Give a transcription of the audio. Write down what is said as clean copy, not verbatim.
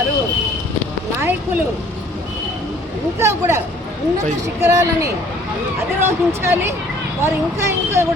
నాయకులు ఇంకా కూడా ఉన్నత శిఖరాలని అధిరోహించాలి. వారు ఇంకా ఇంకా కూడా.